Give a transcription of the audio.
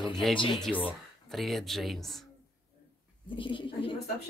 Для видео. Привет, Джеймс. Они просто.